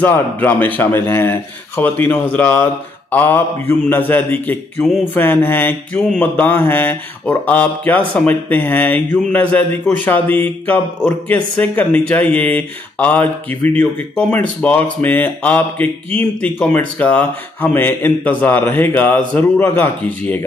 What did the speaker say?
ड्रामे शामिल हैं। ख़वातीन हज़रात, आप युमना ज़ैदी के क्यों फ़ैन हैं, क्यों मद्दाह हैं और आप क्या समझते हैं युमना ज़ैदी को शादी कब और किससे करनी चाहिए? आज की वीडियो के कमेंट्स बॉक्स में आपके कीमती कमेंट्स का हमें इंतज़ार रहेगा, ज़रूर आगाह कीजिएगा।